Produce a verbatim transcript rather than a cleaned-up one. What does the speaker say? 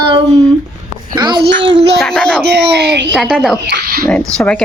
Tata দাও, tata দাও সবাইকে।